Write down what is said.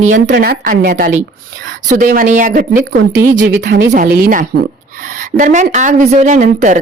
नियंत्रणात आणण्यात आली. सुदैवाने या घटनेत कोणतीही जीवितहानी झालेली नाही. दरम्यान आग विझवल्यानंतर.